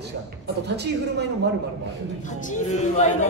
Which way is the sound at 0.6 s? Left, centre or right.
Right.